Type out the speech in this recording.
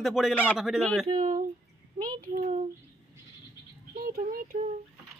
পড়ে গেলে মাথা ফেটে যাবে। Mithu Mithu Mithu Mithu.